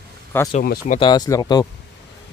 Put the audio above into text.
Kaso mas mataas lang to.